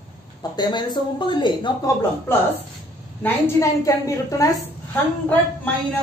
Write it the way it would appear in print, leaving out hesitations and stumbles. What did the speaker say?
10 minus 9 അല്ലേ? No problem. Plus 99 can be written as 100 minus.